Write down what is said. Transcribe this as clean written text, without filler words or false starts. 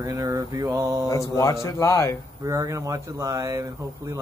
We're gonna review all. Let's watch it live. We are gonna watch it live and hopefully.